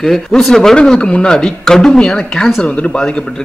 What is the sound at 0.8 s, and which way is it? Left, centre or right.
Speech, left.